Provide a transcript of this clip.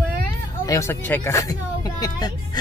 Ayaw sa check. Snow, guys.